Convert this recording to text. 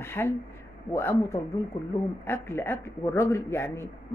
المحل وقاموا طالبين كلهم اكل اكل، والراجل يعني.